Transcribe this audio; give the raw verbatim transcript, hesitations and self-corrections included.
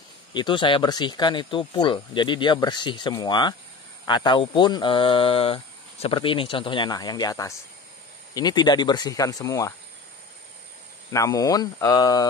Itu saya bersihkan itu full, jadi dia bersih semua. Ataupun eh, seperti ini contohnya, nah yang di atas. Ini tidak dibersihkan semua. Namun eh,